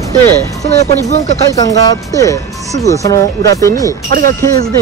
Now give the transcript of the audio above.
て、その横に文化会館があって、すぐその裏手にあれがケーズ。